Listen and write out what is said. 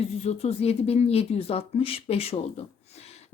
837.765 oldu.